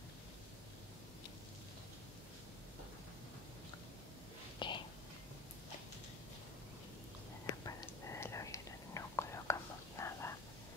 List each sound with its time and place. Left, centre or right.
4.6 s whispering: centre
7.6 s whispering: centre